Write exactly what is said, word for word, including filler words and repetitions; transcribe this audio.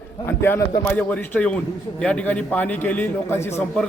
आणि त्यानंतर माझे वरिष्ठ येऊन या ठिकाणी पाहणी केली, लोकांशी संपर्क.